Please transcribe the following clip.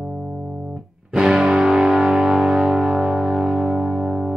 (no speech)